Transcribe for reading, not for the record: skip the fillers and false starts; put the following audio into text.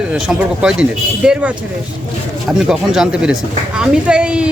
সম্পর্ক কয়দিনের? 1.5 বছরের। আপনি কখন জানতে পেরেছেন? আমি তো এই।